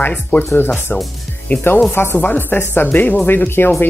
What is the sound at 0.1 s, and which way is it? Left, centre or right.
Speech, left.